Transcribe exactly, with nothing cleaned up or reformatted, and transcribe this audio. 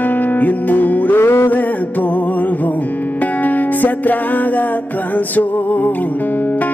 Y un muro de polvo se ha tragado al sol.